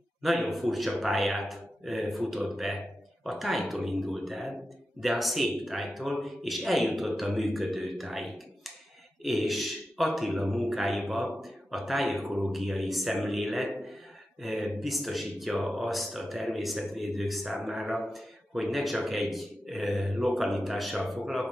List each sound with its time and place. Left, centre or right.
0.2 s a man's voice: centre